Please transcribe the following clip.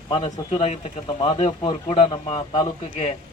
ಮಾನ್ಯ ಸಚಿವರಾಗಿರ್ತಕ್ಕಂಥ ಮಹಾದೇವಪ್ಪ ಅವರು ಕೂಡ ನಮ್ಮ ತಾಲೂಕಿಗೆ.